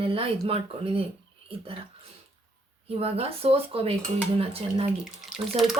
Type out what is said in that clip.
ಎಲ್ಲ ಇದು ಮಾಡ್ಕೊಂಡಿದ್ದೀನಿ ಈ ಥರ. ಇವಾಗ ಸೋಸ್ಕೋಬೇಕು ಇದನ್ನು ಚೆನ್ನಾಗಿ ಒಂದು ಸ್ವಲ್ಪ.